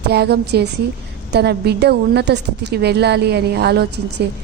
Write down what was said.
త్యాగం చేసి తన బిడ్డ ఉన్నత స్థితికి వెళ్ళాలి అని ఆలోచించే.